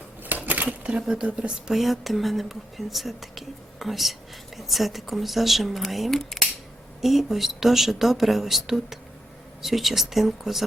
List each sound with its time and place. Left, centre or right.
0.2 s a sound: right
0.9 s speech: centre
1.8 s speech: centre